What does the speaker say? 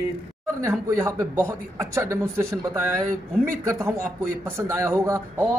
Sir ने हमको यहाँ पे बहुत ही अच्छा डेमोन्स्ट्रेशन बताया है। उम्मीद करता हूँ आपको ये पसंद आया होगा। और।